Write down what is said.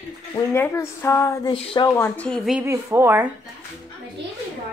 We never saw this show on TV before.